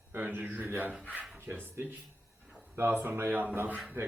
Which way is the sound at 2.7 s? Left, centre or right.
Right.